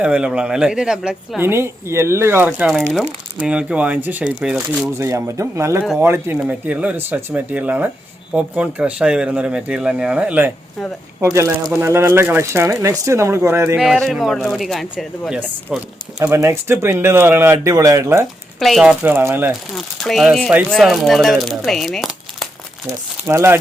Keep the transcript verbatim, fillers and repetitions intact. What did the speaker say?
Available ആണ് അല്ലേ? ഇത് ഡബിൾ എക്സൽ. ഇനി എല്ലുകാർക്കാണെങ്കിലും നിങ്ങൾക്ക് വാങ്ങിച്ച് ഷേപ്പ് ചെയ്തൊക്കെ യൂസ് ചെയ്യാൻ പറ്റും. നല്ല ക്വാളിറ്റി ഉണ്ട് മെറ്റീരിയൽ. ഒരു സ്ട്രെച്ച് മെറ്റീരിയൽ ആണ്. പോപ്കോൺ ക്രഷായി വരുന്ന ഒരു മെറ്റീരിയൽ തന്നെയാണ് അല്ലേ? അതെ. ഓക്കെ അല്ലേ? അപ്പൊ നല്ല നല്ല കളക്ഷൻ ആണ്. നെക്സ്റ്റ് നമ്മൾ കുറെ അധികം വേറൊരു മോഡൽ കൂടി കാണിച്ചത് ഇതുപോലെ. Yes, okay. അപ്പൊ നെക്സ്റ്റ് പ്രിന്റ് എന്ന് പറയുന്നത് അടിപൊളിയായിട്ടുള്ള ചാർട്ടുകളാണ് അല്ലേ? പ്ലെയിൻ. Stripes ആണ് മോഡൽ വരുന്നത്. പ്ലെയിന്. യെസ്, നല്ല.